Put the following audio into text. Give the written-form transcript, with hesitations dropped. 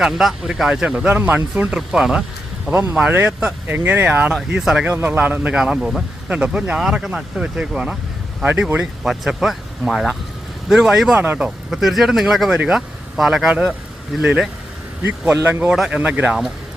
കണ്ട ഒരു കാഴ്ചയുണ്ട്. ഇതാണ് മൺസൂൺ ട്രിപ്പാണ്. അപ്പം മഴയത്ത് എങ്ങനെയാണ് ഈ സ്ഥലങ്ങൾ എന്നുള്ളതാണ് ഇന്ന് കാണാൻ പോകുന്നത്. ഇതുണ്ട്, അപ്പോൾ ഞാറൊക്കെ നട്ട് വെച്ചേക്കുവാണ്. അടിപൊളി പച്ചപ്പ്, മഴ, ഇതൊരു വൈബാണ് കേട്ടോ. അപ്പോൾ തീർച്ചയായിട്ടും നിങ്ങളൊക്കെ വരിക പാലക്കാട് ജില്ലയിലെ ഈ കൊല്ലങ്കോട് എന്ന ഗ്രാമം.